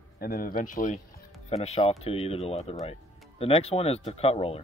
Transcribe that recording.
And then eventually finish off to either the left or right. The next one is the cut roller.